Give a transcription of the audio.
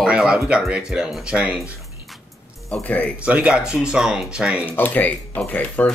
I ain't gonna lie, we gotta react to that one. Change. Okay. So he got two songs, Change. Okay. First.